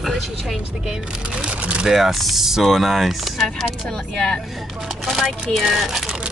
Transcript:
Literally changed the game for me. They are so nice. I've had to, yeah, from IKEA.